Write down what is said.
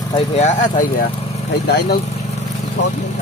25ត្រី5ត្រីដៃនៅឈរ។